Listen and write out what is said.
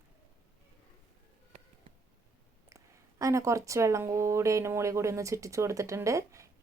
അങ്ങനെ കുറച്ച് വെള്ളം കൂടി അതിന്റെ മുകളിൽ കൂടി ഒന്ന് ചുറ്റിച്ച് കൊടുത്തിട്ടുണ്ട്.